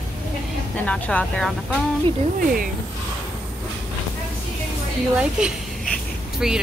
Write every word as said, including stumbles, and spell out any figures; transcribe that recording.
Then Nacho out there on the phone. What are you doing? Do you like it? It's for you to.